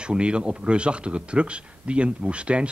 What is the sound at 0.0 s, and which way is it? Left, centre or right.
Speech, right.